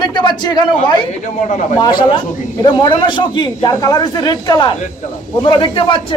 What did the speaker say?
দেখতে পাচ্ছি এখানে ভাই। এটা মডার্না ভাই। মাশাআল্লাহ, এটা মডার্না শৌখিন, যার কালার হচ্ছে red colour. Red colour. বন্ধুরা দেখতে পাচ্ছেন।